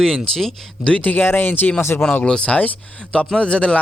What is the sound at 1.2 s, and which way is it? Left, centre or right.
Speech, left.